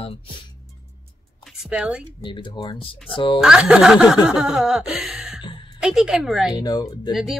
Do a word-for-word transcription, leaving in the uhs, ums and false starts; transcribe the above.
Um, Spelling? Maybe the horns. So I think I'm right. You know, the, The